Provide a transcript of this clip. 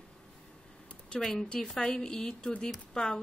25 e to the power.